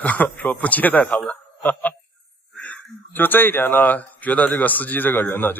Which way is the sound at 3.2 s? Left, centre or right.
Left.